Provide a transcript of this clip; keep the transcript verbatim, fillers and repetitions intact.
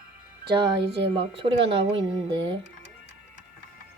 자, 이제 막 소리가 나고 있는데.